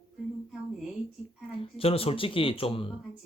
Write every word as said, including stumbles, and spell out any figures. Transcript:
저는 솔직히 좀.